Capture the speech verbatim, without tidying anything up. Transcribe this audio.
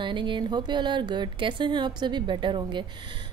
Signing in. Hope you all are good. कैसे हैं आप सभी? बेटर होंगे।